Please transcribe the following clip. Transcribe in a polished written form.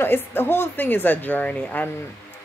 It's the whole thing is a journey, and